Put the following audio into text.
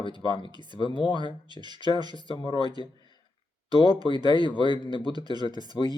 вам якісь вимоги чи ще щось в цьому роді, то, по ідеї, ви не будете жити свої.